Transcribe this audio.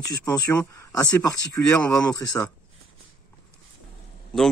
Suspension assez particulière, on va montrer ça. Donc